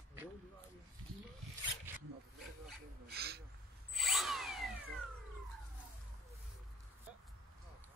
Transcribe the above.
Ronddraaien, prima. Als ik wel graag.